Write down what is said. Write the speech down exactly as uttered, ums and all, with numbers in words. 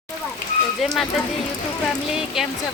તો જય માતાજી યુટ્યુબ ફેમિલી, કેમ છે?